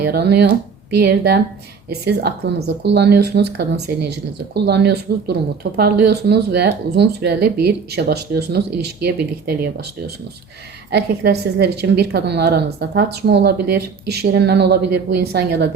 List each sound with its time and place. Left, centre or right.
0.0 s speech: right
10.9 s speech: right